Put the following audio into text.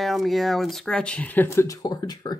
meow, and scratching at the door during